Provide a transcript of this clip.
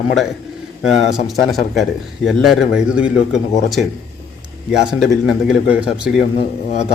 നമ്മുടെ സംസ്ഥാന സർക്കാർ എല്ലാവരും വൈദ്യുതി ബില്ലൊക്കെ ഒന്ന് കുറച്ച് ഗ്യാസിന്റെ ബില്ലിന് എന്തെങ്കിലുമൊക്കെ സബ്സിഡി ഒന്ന്.